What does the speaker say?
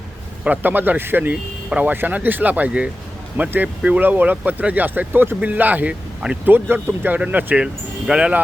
प्रथमदर्शनी प्रवाशांना दिसला पाहिजे. मग ते पिवळं ओळखपत्र जे असतं तोच बिल्ला आहे आणि तोच जर तुमच्याकडे नसेल, गळ्याला.